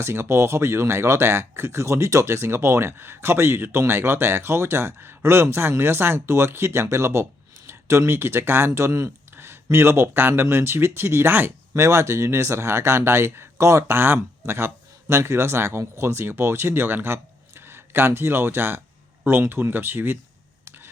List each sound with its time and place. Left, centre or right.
0.0 s speech: right
9.3 s a sound: right
9.6 s speech: right
11.7 s speech: right
20.7 s camera: right